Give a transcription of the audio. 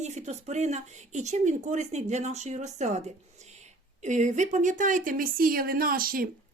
Фітоспорина і чим він корисний для нашої розсади. Ви пам'ятаєте, ми сіяли наші.